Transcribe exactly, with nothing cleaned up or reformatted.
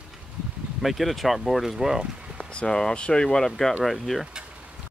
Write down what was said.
Make it a chalkboard as well. So I'll show you what I've got right here.